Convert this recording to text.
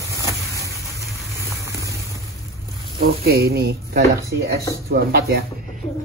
Oke, ini Galaxy S24 ya.